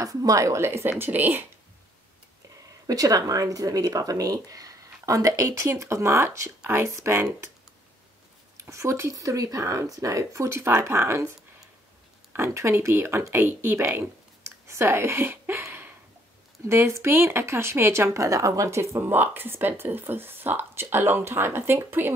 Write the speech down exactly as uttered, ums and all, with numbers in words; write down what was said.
Of my wallet essentially, which I don't mind, it doesn't really bother me. On the eighteenth of March, I spent forty-three pounds, no, forty-five pounds and twenty p on eBay. So there's been a cashmere jumper that I wanted from Marks and Spencer for such a long time. I think pretty